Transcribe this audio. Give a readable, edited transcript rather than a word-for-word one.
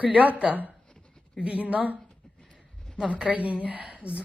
Клята війна на Вкраїні.